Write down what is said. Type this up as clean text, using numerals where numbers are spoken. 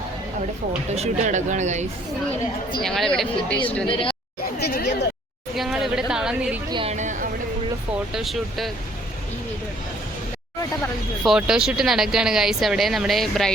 അവിടെ ഫോട്ടോഷൂട്ട് നടക്കുകയാണ് ഗൈസ്. ഞങ്ങളിവിടെ ഫുഡ് കഴിച്ചിട്ട് വന്നിരിക്കും. ഞങ്ങളിവിടെ തളർന്നിരിക്കുകയാണ്. അവിടെ ഫുള്ള് ഫോട്ടോഷൂട്ട് നടക്കുകയാണ് ഗൈസ്. അവിടെ നമ്മുടെ.